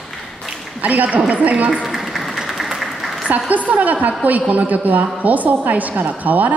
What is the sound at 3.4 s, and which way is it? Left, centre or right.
A woman's voice, right.